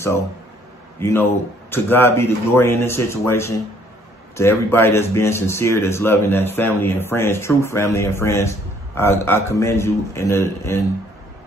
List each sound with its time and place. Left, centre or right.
1.0 s speech: centre